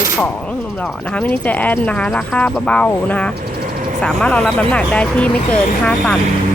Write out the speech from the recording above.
ของหนุ่มหล่อนะคะมินิใจแอนนะคะ ราคาเบาๆนะคะ สามารถรองรับน้ำหนักได้ที่ไม่เกิน 5 ตัน